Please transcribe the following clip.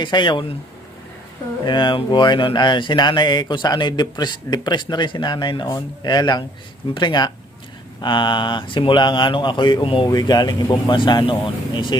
Isa yun. Buhay noon. Si nanay eh, kung saan ay depressed na rin si nanay noon. Kaya lang, siyempre nga, simula nga nung ako'y umuwi galing ibang bansa noon, eh, si